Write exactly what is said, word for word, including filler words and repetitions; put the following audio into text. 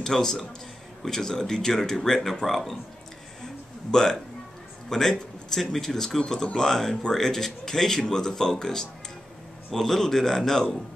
Pigmentosa, which is a degenerative retina problem. But when they sent me to the School for the Blind, where education was the focus, well, little did I know.